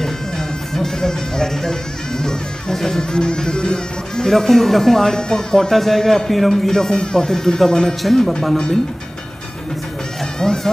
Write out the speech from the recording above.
সমস্তটা ধরা যেটা ভুল হবে। এরকম এরকম আর কটা জায়গায় আপনি এরকম এরকম পটের দুর্গা বানাচ্ছেন বা বানাবেন? এখন সব।